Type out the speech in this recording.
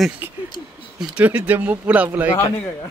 Tui de mu pula pula.